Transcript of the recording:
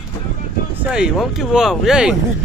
Isso aí, vamos que vamos. E aí?